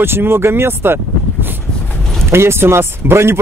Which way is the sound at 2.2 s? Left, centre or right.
Right.